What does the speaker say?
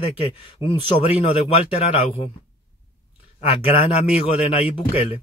De que un sobrino de Walter Araujo, a gran amigo de Nayib Bukele.